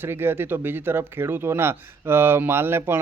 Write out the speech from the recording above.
ગઈ હતી, તો બીજી તરફ ખેડૂતોના માલને પણ.